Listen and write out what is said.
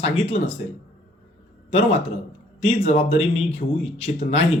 सांगितलं नसेल तर मात्र ती जबाबदारी मी घेऊ इच्छित नाही.